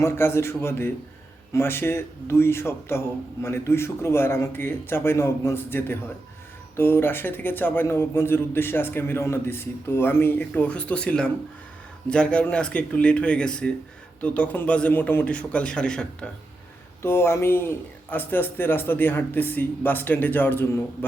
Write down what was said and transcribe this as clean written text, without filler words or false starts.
আমার কাজের সুবাদে মাসে 2 সপ্তাহ মানে 2 শুক্রবার আমাকে চাঁপাইনবাবগঞ্জ যেতে হয়। তো রাজশাহী থেকে চাঁপাইনবাবগঞ্জের উদ্দেশ্যে আজকে আমি রওনা দিছি। তো আমি একটু অসুস্থ ছিলাম, যার কারণে আজকে একটু লেট হয়ে গেছে। তো তখন বাজে মোটামুটি সকাল 7:30। তো আমি আস্তে আস্তে রাস্তা দিয়ে হাঁটতেছি বাস স্ট্যান্ডে যাওয়ার জন্য।